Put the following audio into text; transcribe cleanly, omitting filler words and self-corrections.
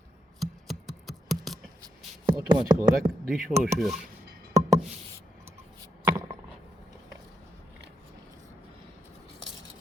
Otomatik olarak diş oluşuyor.